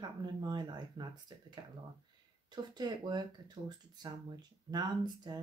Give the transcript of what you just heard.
Happened in my life, and I'd stick the kettle on. Tough day at work, a toasted sandwich. Nan's dead.